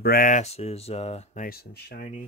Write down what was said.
Brass is nice and shiny.